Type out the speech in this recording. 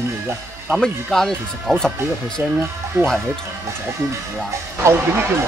嚟嘅。但係而家咧，其實90幾個 percent 咧，都係喺台嘅左邊嚟㗎啦。後邊咧叫。